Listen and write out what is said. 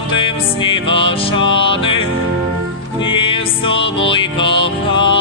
Znieważany, Jezu mój kochany.